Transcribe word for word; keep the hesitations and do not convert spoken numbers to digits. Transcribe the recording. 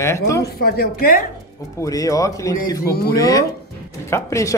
Certo? Vamos fazer o quê? O purê, ó, que lindo que ficou o purê. Capricha.